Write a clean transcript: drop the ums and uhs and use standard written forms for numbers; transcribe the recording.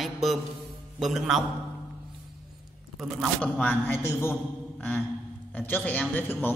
Bơm nước nóng, bơm nước nóng tuần hoàn 24V. Lần trước thì em giới thiệu mẫu.